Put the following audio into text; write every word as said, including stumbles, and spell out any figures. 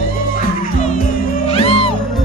(no speech)